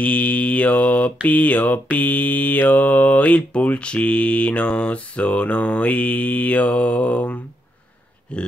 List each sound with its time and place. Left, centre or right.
0.0 s mantra: left
8.3 s speech: centre